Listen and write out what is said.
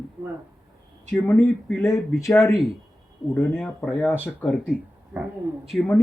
चिमणी पिले बिचारी उडण्या प्रयास करती. चिमणी.